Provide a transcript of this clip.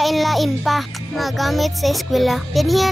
Lain-lain pa magamit sa eskwela. Dinhi.